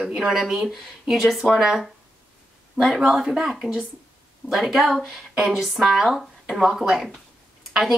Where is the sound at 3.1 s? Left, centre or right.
Centre.